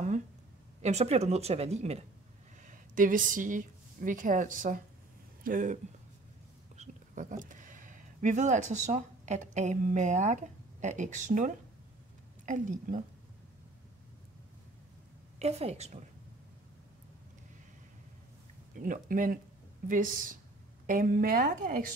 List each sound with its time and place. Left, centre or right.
0.8 s a woman's voice: right
6.8 s a woman's voice: right
15.3 s a woman's voice: right
18.8 s a woman's voice: right